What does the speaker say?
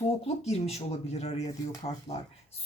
Soğukluk girmiş olabilir araya diyor kartlar.